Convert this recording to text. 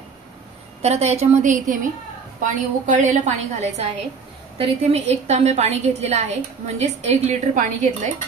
तर आता याच्यामध्ये इथे मी पाणी उकळलेलं पाणी घालायचं आहे. तर इथे मी 1 तांबे पाणी घेतलेलं आहे, म्हणजेच 1 लिटर पाणी घेतलंय.